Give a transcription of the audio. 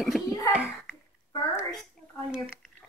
You have fur stuck on your.